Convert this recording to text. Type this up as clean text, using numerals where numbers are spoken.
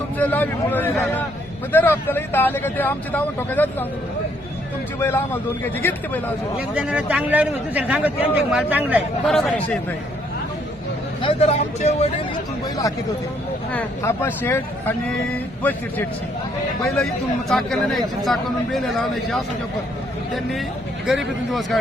तुमच्या लाभीमुळे हे झालं. मग दर हप्त्याला इथं आले का ते आमचे दावण ठोका जात सांगतो, तुमची बैल आम्हाला दोन घ्यायची, घेतली बैल अजून. एक जणाला चांगलं आहे, दुसरं सांगत त्यांच्या माल चांगला आहे. बरोबर विषय नाही. नाहीतर आमचे वडील इथून बैल हाकीत होते. आपा शेठ आणि बशीर शेठची बैल इथून चाकणला न्यायची, चाकणून बेल्याला आणायची. असं जपर त्यांनी गरिबीतून दिवस काढले.